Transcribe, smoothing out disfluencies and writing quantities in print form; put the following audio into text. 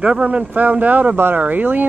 Government found out about our alien